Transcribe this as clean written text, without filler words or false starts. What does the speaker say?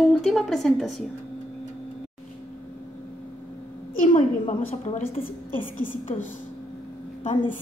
Última presentación. Y muy bien, vamos a probar estos exquisitos panes.